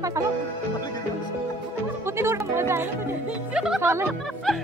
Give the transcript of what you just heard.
उतनी दूर मजा आएगा तुझे।